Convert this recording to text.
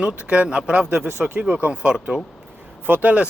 Nutkę naprawdę wysokiego komfortu. Fotele